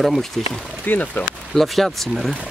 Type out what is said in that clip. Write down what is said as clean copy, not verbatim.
Μου έχει τύχει. Τι είναι αυτό; Λαφιάτης είναι, ρε.